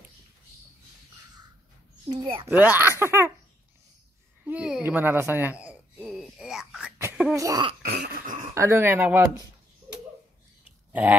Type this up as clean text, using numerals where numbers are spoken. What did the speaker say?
Gimana rasanya? Aduh, nggak enak banget.